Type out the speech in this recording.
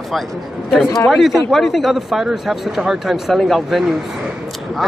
Fight. Why do you think other fighters have such a hard time selling out venues?